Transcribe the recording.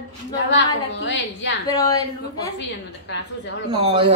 Ya va como él, ya. Pero el lunes. No confíen, no te cara sucia, solo No,